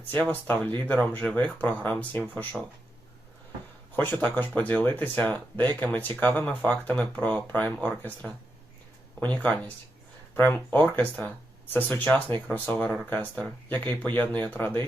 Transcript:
Миттєво став лідером живих програм Сімфошоу. Хочу також поділитися деякими цікавими фактами про Prime Orchestra. Унікальність. Prime Orchestra – це сучасний кросовер-оркестр, який поєднує традиції.